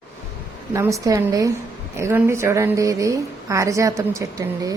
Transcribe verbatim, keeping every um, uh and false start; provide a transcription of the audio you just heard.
నమస్తే అండి. ఇగోండి చూడండి, ఇది పారిజాతం చెట్టు అండి.